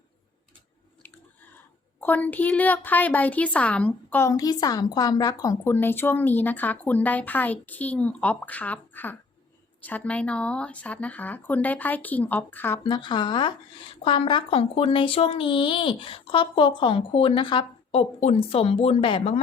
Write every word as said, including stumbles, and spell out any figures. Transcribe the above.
คนที่เลือกไพ่ใบที่ สาม กองที่ สาม ความรักของคุณในช่วงนี้นะคะ คุณได้ไพ่ King of Cup ค่ะ ชัดไหมเนาะชัดนะคะ คุณได้ไพ่ King of Cup นะคะ ความรักของคุณในช่วงนี้ ครอบครัวของคุณนะคะ อบอุ่นสมบูรณ์แบบ